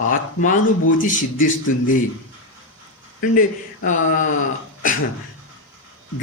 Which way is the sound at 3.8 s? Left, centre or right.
Left.